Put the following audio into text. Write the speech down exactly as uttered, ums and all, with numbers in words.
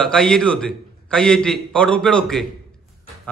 കയ്യേറ്റ് തോത്ത്, കയ്യേറ്റ് powder കുപ്പിയുടെ വെക്ക്.